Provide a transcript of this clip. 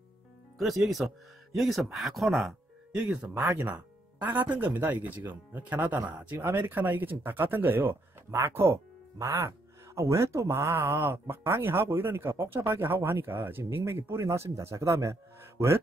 그래서 여기서 마코나 여기서 막이나 다 같은 겁니다. 이게 지금 캐나다나 지금 아메리카나 이게 지금 다 같은 거예요. 마코, 막. 아, 왜 또 막 방해하고 이러니까 복잡하게 하고 하니까 지금 믹맥이 뿔이 났습니다. 자, 그 다음에 왜